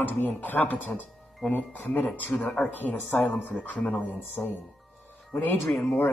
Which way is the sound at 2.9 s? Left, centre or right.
Left.